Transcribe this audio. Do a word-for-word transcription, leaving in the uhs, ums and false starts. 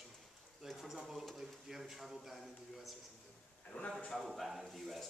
Like, for example, like, do you have a travel ban in the U S or something? I don't have a travel ban in the U S.